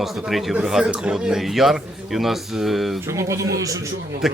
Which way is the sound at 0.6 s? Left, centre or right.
Centre.